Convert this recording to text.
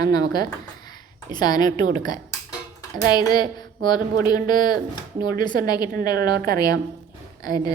നമുക്ക് ഈ സാധനം ഇട്ട് കൊടുക്കാൻ. അതായത് ഗോതമ്പ് പൊടി കൊണ്ട് നൂഡിൽസ് ഉണ്ടാക്കിയിട്ടുള്ളവർക്കറിയാം അതിന്റെ.